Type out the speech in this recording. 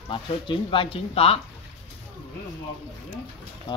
Mã số 9 van 98.